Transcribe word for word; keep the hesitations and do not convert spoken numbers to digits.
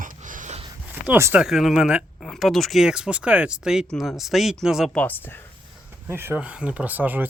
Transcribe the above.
Ось так він у мене, подушки як спускають, стоїть на, стоїть на запасці. І все, не просаджується.